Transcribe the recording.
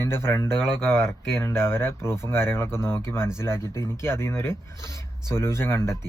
എൻ്റെ ഫ്രണ്ടുകളൊക്കെ വർക്ക് ചെയ്യുന്നുണ്ട്. അവരെ പ്രൂഫും കാര്യങ്ങളൊക്കെ നോക്കി മനസ്സിലാക്കിയിട്ട് എനിക്ക് അതിൽ നിന്നൊരു സൊല്യൂഷൻ കണ്ടെത്തി.